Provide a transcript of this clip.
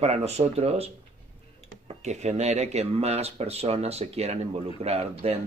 Para nosotros, que genere que más personas se quieran involucrar dentro.